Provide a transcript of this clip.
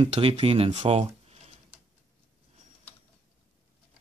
3 pin and 4.